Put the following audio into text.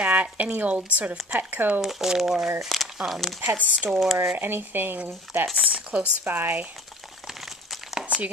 At any old sort of Petco or pet store, anything that's close by. So you're